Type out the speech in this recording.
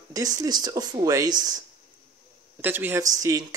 This list of ways that we have seen.